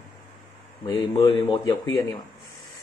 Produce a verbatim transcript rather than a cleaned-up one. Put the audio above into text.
mười, mười, mười một giờ khuya anh em ạ.